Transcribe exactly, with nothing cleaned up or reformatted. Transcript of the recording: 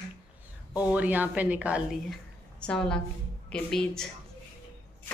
और यहाँ पे निकाल लिए चावला के बीज।